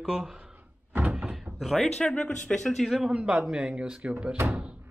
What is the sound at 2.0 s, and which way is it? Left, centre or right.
Speech, centre.